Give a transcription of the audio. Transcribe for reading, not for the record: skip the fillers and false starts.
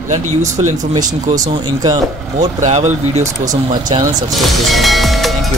ఇలాంటి useful information కోసం, ఇంకా more travel videos కోసం మా ఛానల్ సబ్స్క్రైబ్ చేసుకోండి. Thank you.